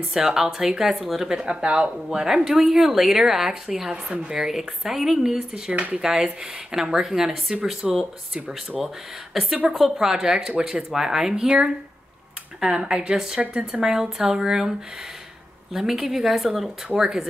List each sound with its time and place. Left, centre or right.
0.1 s a woman's voice: centre
2.1 s a woman's voice: centre
5.5 s speech: right
6.0 s a woman's voice: centre